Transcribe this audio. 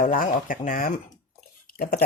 ล้างออกจากน้ำ แล้วป้าแต